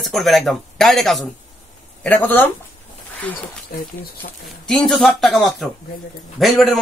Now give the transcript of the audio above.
করবেন একদম ডাইরেক্ট আসুন। এটা কত দাম? 360 টাকা মাত্র, ভেলভেটের।